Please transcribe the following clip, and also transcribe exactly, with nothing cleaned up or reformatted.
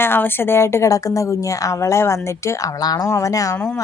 അവശതയായിട്ട് കിടക്കുന്ന കുഞ്ഞ്, അവളെ വന്നിട്ട് അവളാണോ അവനാണോ.